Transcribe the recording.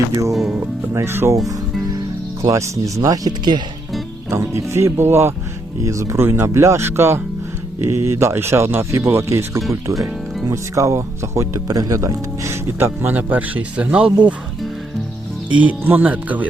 Відео знайшов класні знахідки. Там і фібула, і збруйна бляшка, і, да, і ще одна фібула київської культури. Кому цікаво, заходьте, переглядайте. І так, в мене перший сигнал був і монетка.